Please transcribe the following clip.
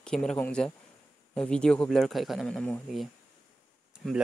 Camera-ko ong·ja. Video-ko blur ka·e ka·na man·amo, dake. Blur.